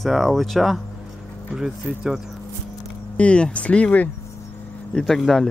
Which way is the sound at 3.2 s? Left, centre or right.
Left.